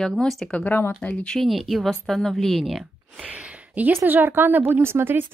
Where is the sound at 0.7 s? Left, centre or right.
Left.